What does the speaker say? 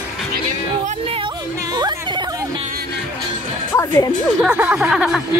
1-0. 1-0. Buzzing.